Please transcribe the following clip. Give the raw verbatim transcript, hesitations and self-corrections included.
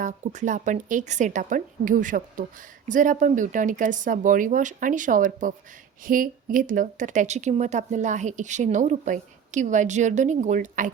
कुठला आपण एक सेट आपण घेऊ शकतो. जर आपण ब्युटॅनिकल्सचा बॉडी वॉश आणि शॉवर पफ हे घेतलं तर त्याची किंमत आपल्याला आहे एकशे नऊ रुपये किंवा जिओर्डोनी गोल्ड I.